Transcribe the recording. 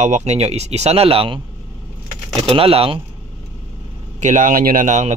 Hawak ninyo is isa na lang, ito na lang, kailangan nyo na ng